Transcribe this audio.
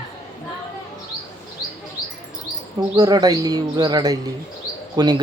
उगं रडायली, उगं रडायली. कोणी.